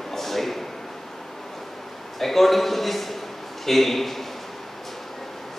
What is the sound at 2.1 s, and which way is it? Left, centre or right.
A man's voice, centre.